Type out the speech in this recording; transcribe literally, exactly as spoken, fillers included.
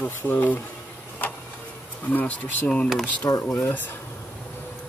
Overflow the master cylinder to start with.